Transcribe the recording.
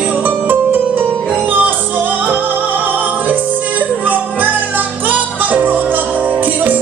Mas hoy sírvame la copa rota, quiero.